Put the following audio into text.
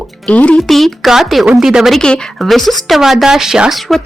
ಈ ರೀತಿ ಖಾತೆ ಹೊಂದಿದವರಿಗೆ ವಿಶಿಷ್ಟವಾದ ಶಾಶ್ವತ.